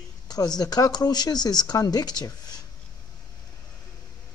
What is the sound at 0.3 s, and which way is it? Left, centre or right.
Speech, left.